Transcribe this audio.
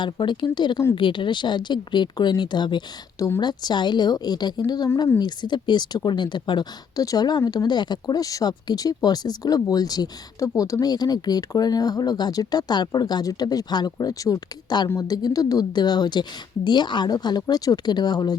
তারপরে কিন্তু এরকম গ্রেটারের সাহায্যে গ্রেট করে নিতে হবে। তোমরা চাইলেও এটা কিন্তু তোমরা মিক্সিতে পেস্টও করে নিতে পারো। তো চলো আমি তোমাদের এক এক করে সব কিছুই প্রসেসগুলো বলছি। তো প্রথমে এখানে গ্রেট করে নেওয়া হলো গাজরটা, তারপর গাজরটা বেশ ভালো করে চটকে তার মধ্যে কিন্তু দুধ দেওয়া হয়েছে, দিয়ে আরও ভালো করে চটকে নেওয়া হলো।